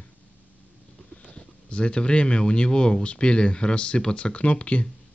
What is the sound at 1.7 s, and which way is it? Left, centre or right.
A man's voice, left.